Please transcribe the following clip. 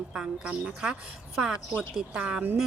ปังๆกันนะคะ ฝากกดติดตาม